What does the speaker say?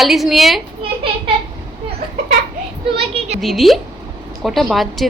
বালিশ নিয়ে। দিদি কটা বাজছে?